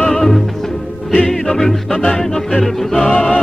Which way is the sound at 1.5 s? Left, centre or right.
Centre.